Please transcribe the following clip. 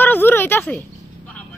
জোর হইতাছে।